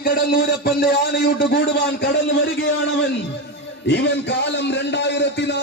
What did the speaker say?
കിടങ്ങൂരപ്പന്റെ ആനയൂട്ട് കൂടുവാൻ കടന്നു വരികയാണവൻ. ഇവൻ കാലം 2004.